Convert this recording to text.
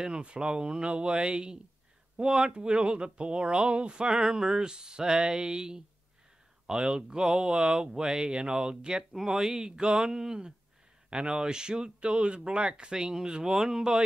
And flown away, what will the poor old farmers say? I'll go away and I'll get my gun, and I'll shoot those black things one by